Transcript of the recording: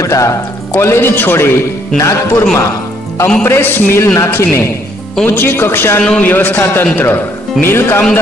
College છોડી નાગપુરમાં અમ્પ્રેસ મિલ નાખીને ઊંચી કક્ષાનું વ્યવસ્થાતંત્ર, મિલ કામદાર.